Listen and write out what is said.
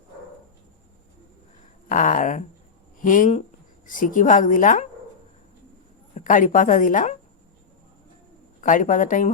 আর হিং সিকি ভাগ দিলাম, কারি পাতা দিলাম। কারি পাতাটা আমি